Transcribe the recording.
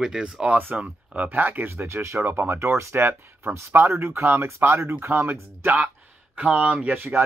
With this awesome package that just showed up on my doorstep from Spider Dude Comics, spiderdudecomics.com. Yes, you guys.